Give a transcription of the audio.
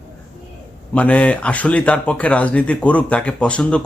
মানে আসলেই তার পক্ষে রাজনীতি করুক, তাকে পছন্দ।